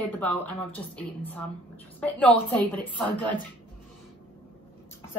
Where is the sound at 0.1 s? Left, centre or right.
Centre.